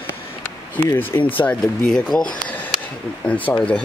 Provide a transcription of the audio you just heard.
Here's inside the vehicle, and sorry, the